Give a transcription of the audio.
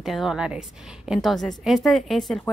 Dólares. Entonces, este es el juego.